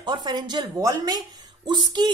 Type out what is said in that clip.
और pharyngeal wall में, उसकी